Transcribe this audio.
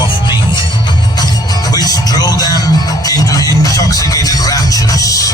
Of me, which drove them into intoxicated raptures.